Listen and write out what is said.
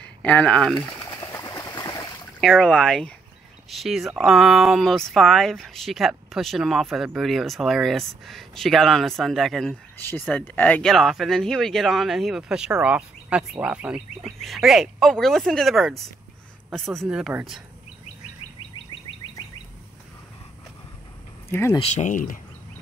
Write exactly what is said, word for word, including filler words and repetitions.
And um, Areli, she's almost five. She kept pushing him off with her booty. It was hilarious. She got on the sun deck and she said, uh, get off. And then he would get on and he would push her off. I was laughing. Okay. Oh, we're listening to the birds. Let's listen to the birds. You're in the shade.